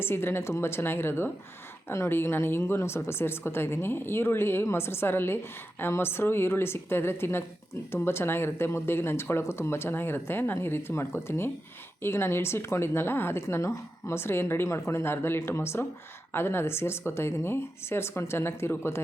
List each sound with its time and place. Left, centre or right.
0.0 s speech: left